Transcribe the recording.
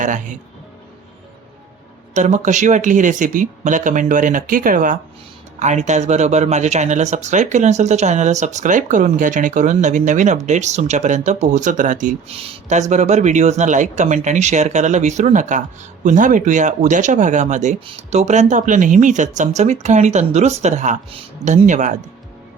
आहे. तर मग कशी वाटली ही रेसिपी मला कमेंटद्वारे नक्की कळवा आणि त्याचबरोबर माझ्या चॅनलला सबस्क्राईब केलं नसेल तर चॅनलला सबस्क्राईब करून घ्या, जेणेकरून नवीन नवीन अपडेट्स तुमच्यापर्यंत पोहोचत राहतील. त्याचबरोबर व्हिडिओजना लाईक, कमेंट आणि शेअर करायला विसरू नका. पुन्हा भेटूया उद्याच्या भागामध्ये. तोपर्यंत आपलं नेहमीच चमचमीत खा आणि तंदुरुस्त राहा. धन्यवाद.